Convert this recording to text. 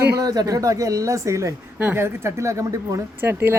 നമ്മൾ ചട്ടിലോട്ടാക്കി എല്ലാം സെയിലായി. അതൊക്കെ ചട്ടിയിലാക്കാൻ വേണ്ടി പോവാണ്. ചട്ടിയിലാ.